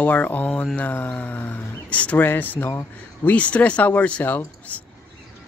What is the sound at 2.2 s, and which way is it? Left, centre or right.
Speech, left.